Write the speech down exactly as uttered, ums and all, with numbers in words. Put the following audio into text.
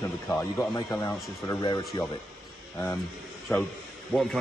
Of the car. You've got to make allowances for the rarity of it. Um, so what I'm trying